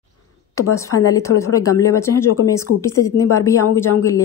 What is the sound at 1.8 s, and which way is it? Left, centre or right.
A woman's voice, centre.